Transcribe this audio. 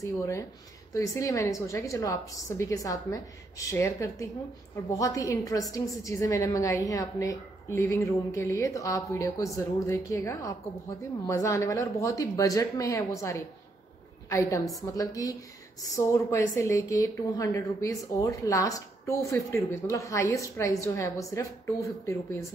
हो रहे हैं, तो इसीलिए मैंने सोचा कि चलो आप सभी के साथ मैं शेयर करती हूँ। और बहुत ही इंटरेस्टिंग सी चीज़ें मैंने मंगाई हैं अपने लिविंग रूम के लिए, तो आप वीडियो को ज़रूर देखिएगा, आपको बहुत ही मज़ा आने वाला है। और बहुत ही बजट में है वो सारी आइटम्स, मतलब कि 100 रुपये से लेके 200 रुपीज़ और लास्ट 250 रुपीज़, मतलब हाईएस्ट प्राइस जो है वो सिर्फ 250 रुपीज़।